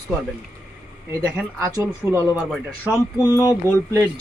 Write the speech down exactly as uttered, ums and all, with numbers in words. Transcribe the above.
করবেন। এই দেখেন আঁচল, ফুল অল ওভার বডিটা সম্পূর্ণ গোল্ড প্লেট।